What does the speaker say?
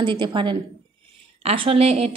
দিতে পারেন। আসলে এটা।